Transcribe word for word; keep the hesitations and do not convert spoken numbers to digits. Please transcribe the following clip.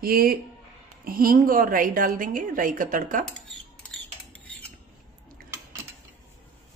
ये हींग और राई डाल देंगे, राई का तड़का।